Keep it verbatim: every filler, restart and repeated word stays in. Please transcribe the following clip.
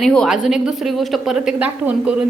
आणि हो, अजून एक दुसरी गोष्ट परत एकदा आठवण करून.